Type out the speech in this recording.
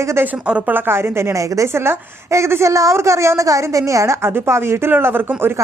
ഏകദേശം ഉറപ്പുള്ള കാര്യം തന്നെയാണ്. ഏകദേശം എല്ലാവർക്കും അറിയാവുന്ന കാര്യം തന്നെയാണ്. അതിപ്പോൾ ആ വീട്ടിലുള്ളവർക്കും ഒരു